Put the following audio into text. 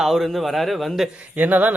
அவர் வந்து வராரு. வந்து என்னதான்.